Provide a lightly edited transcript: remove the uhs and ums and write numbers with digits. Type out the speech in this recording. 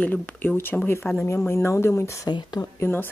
Eu tinha borrifado na minha mãe, não deu muito certo. Eu não sei.